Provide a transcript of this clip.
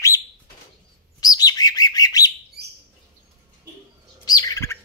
(no speech)